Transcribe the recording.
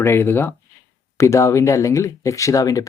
ഇവിടെ എഴുതുക. പിതാവിന്റെ അല്ലെങ്കിൽ രക്ഷിതാവിന്റെ.